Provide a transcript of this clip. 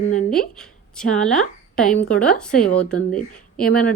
చాలా టైం కూడా సేవ్ అవుతుంది. ఏమైనా.